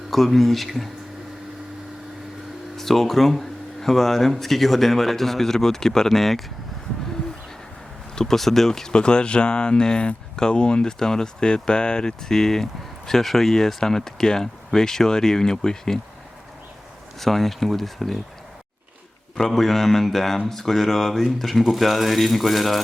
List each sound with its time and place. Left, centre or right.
0.1 s speech: centre
2.7 s speech: centre
8.1 s speech: centre
9.0 s speech: left
17.2 s speech: centre
19.4 s speech: centre